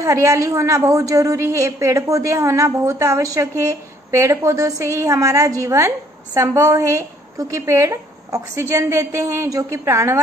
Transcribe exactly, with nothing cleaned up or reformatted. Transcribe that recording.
हरियाली होना बहुत जरूरी है, पेड़ पौधे होना बहुत आवश्यक है। पेड़ पौधों से ही हमारा जीवन संभव है, क्योंकि पेड़ ऑक्सीजन देते हैं जो कि प्राणवायु।